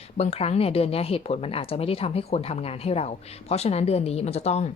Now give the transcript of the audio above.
บางครั้งเนี่ยเดือนนี้เหตุผลมันอาจจะไม่ได้ทำให้คนทำงานให้เรา เพราะฉะนั้นเดือนนี้มันจะต้อง